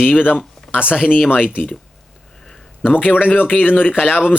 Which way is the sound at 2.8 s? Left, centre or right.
Left.